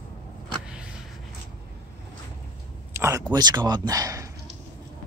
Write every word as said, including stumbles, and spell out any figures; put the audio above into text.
Ale kółeczka ładne.